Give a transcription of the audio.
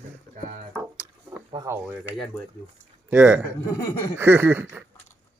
ก็พระเขาก็ย่านเบิดอยู่ เออ